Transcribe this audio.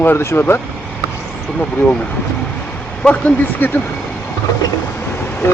Kardeşime ben. Sonra buraya olmuyor. Baktım bisikletim.